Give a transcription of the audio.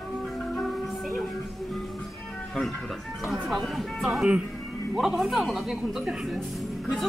형 이쁘다 진짜. 같이 말고 그냥 먹자. 응. 뭐라도 한 잔은 나중에 건졌겠지. 그중.